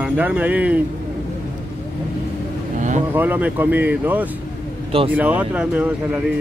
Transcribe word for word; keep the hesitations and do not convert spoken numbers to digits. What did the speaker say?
Andarme ahí, Ah. solo me comí dos, dos. Y la otra mejor se la di.